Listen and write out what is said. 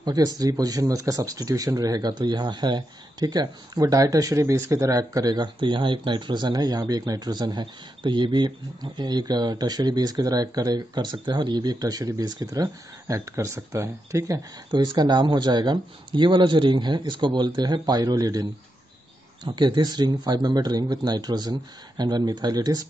Okay, 3 position में उसका substitution रहेगा, तो यहाँ है, ठीक है। वो डाइटर्शरी बेस की तरह एक्ट करेगा, तो यहाँ एक नाइट्रोजन है, यहाँ भी एक नाइट्रोजन है, तो ये भी एक टर्शरी बेस की तरह एक्ट कर सकता है और ये भी एक टर्शरी बेस की तरह एक्ट कर सकता है, ठीक है। तो इसका नाम हो जाएगा, ये वाला जो रिंग है इसको बोलते हैं pyrrolidine. Okay, this ring 5 membered ring with nitrogen and 1 methyl, it is